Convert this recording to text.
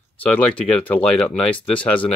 So I'd like to get it to light up nice. This has an